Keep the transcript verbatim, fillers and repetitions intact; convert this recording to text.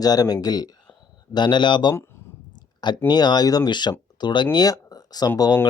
സഞ്ചാരമെങ്കിൽ ധനലാഭം, അഗ്നി, ആയുധം, വിഷം തുടങ്ങിയ സംഭവങ്ങൾ.